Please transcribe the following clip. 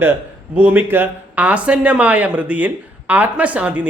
ഭൂമിക്ക് ആസന്നമായ മൃതിയിൽ ആത്മശാന്തി.